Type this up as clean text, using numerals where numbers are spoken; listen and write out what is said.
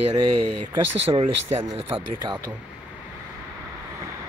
Questo è solo l'esterno del fabbricato.